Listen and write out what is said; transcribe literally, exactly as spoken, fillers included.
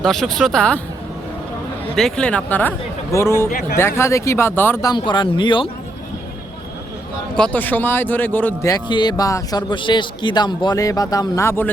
দর্শক শ্রোতা, দেখলেন আপনারা গরু দেখা দেখি বা দরদাম করার নিয়ম, কত সময় ধরে গরু দেখে বা সর্বশেষ কি দাম বলে বা দাম না বলে।